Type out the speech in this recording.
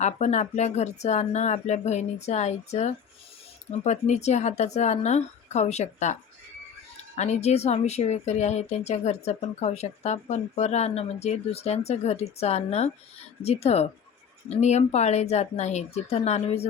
आपण आपल्या घरचं अन्न, आपल्या बहिणीचं, आईचं, पत्नीच्या हाताचं अन्न खाऊ शकता आणि जे स्वामी सेवेकरी आहे त्यांच्या घरचं पण खाऊ शकता. पण पर अन्न म्हणजे दुसऱ्यांचं घरीचं अन्न, जिथं नियम पाळले जात नाही, जिथं नॉनव्हेज.